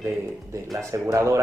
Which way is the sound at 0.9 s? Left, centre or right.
Right.